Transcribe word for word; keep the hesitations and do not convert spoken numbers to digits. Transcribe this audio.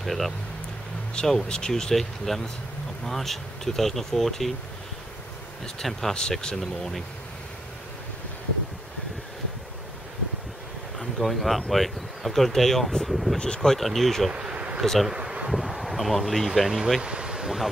It up. So it's Tuesday, eleventh of March two thousand fourteen. It's ten past six in the morning. I'm going that way. I've got a day off, which is quite unusual because I'm, I'm on leave anyway. I have